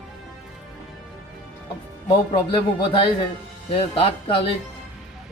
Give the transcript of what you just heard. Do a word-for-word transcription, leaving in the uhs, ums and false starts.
બહુ પ્રોબ્લેમ ઊભો થાય છે કે તાત્કાલિક.